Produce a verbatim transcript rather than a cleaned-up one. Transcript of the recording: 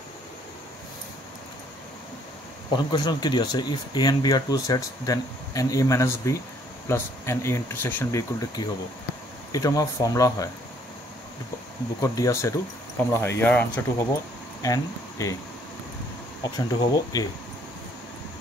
প্ৰথম কুৱেশ্যনত কি দি আছে? If A and B are two sets, then n A minus B plus n A intersection B equal to কি হ'ব? এইটো আমাৰ ফৰ্মুলা হয়, বুকত দি আছে, এইটো ফৰ্মুলা হয়। ইয়াৰ আনচাৰটো হ'ব এন এ, অপশ্যনটো হ'ব এ।